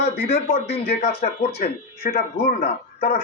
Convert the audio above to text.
দিনের পর দিন যে কাজটা করছেন সেটা ভুল না, তারা।